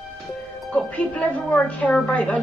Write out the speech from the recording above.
Got people everywhere I care about that I